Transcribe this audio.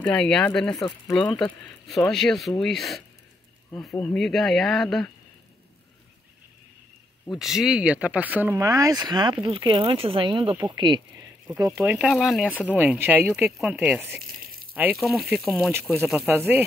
Gaiada nessas plantas, só Jesus. Uma formigaiada. O dia tá passando mais rápido do que antes ainda, por quê? Porque o Tonho tá lá nessa doente. Aí o que que acontece? Aí como fica um monte de coisa para fazer,